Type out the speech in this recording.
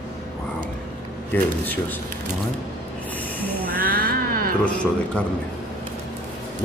Wow, qué delicioso. Wow. Trozo de carne.